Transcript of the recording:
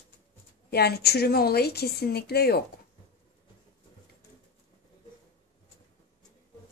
Yani çürüme olayı kesinlikle yok.